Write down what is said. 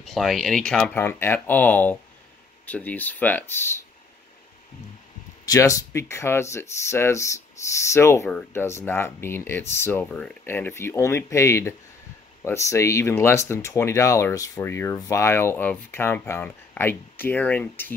Applying any compound at all to these FETs. Just because it says silver does not mean it's silver. And if you only paid, let's say, even less than $20 for your vial of compound, I guarantee